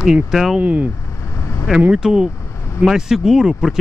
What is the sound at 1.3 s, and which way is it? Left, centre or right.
Vehicle, left.